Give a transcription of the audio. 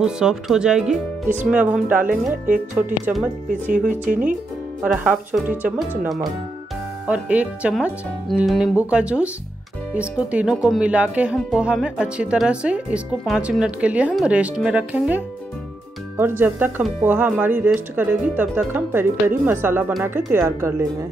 बहुत सॉफ्ट हो जाएगी। इसमें अब हम डालेंगे 1 छोटी चम्मच पिसी हुई चीनी और हाफ छोटी चम्मच नमक और 1 चम्मच नींबू का जूस। इसको तीनों को मिला के हम पोहा में अच्छी तरह से इसको 5 मिनट के लिए हम रेस्ट में रखेंगे। और जब तक हम पोहा हमारी रेस्ट करेगी तब तक हम पेरी पेरी मसाला बना के तैयार कर लेंगे।